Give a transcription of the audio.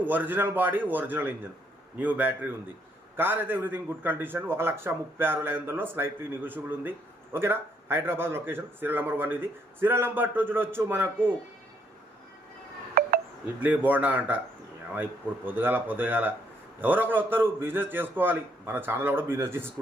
Original body, original engine, new battery ఉంది. Car అయితే everything good condition. 1,36,500లో slightly negotiable ఉంది. ఓకేనా? హైదరాబాద్ location. Serial number 1 ఇది. సీరియల్ నెంబర్ 2 చూడొచ్చు మనకు. ఇడ్లీ బోండా అంట. ఏమో ఇప్పుడు పొద్దుగాల పొద్దుగాల ఎవరో ఒకరు వస్తారు, బిజినెస్ చేసుకోవాలి. మన ఛానల్ కూడా బిజినెస్ చేసుకుంటారు.